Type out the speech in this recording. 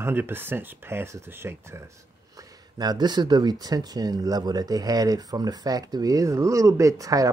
100% passes the shake test. Now, this is the retention level that they had it from the factory. It is a little bit tight. I